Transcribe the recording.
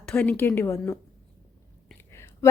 അധ്വാനിക്കേണ്ടി വന്നു.